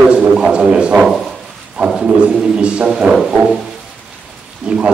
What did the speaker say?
지는 과정에서 다툼이 생기기 시작하였고, 이